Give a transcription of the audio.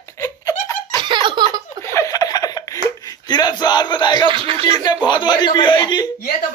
किरण स्वाद बताएगा, फ्रूटी इसने बहुत बारी पी होगी। ये तो।